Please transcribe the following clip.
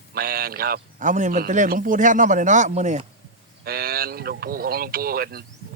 แม่นครับ เอามื้อนี้มันเป็นเลขหลวงปู่แทนเนาะบัดนี้เนาะมื้อนี้ แม่นหลวงปู่ของหลวงปู่เพิ่น